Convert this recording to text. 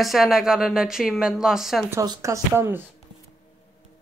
And I got an achievement, Los Santos Customs.